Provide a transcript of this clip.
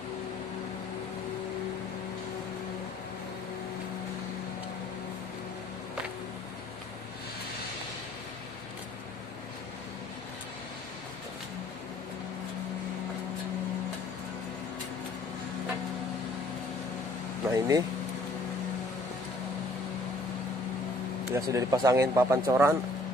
Nah, ini ya sudah dipasangin papan coran.